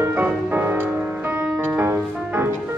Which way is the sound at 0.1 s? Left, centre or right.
Right.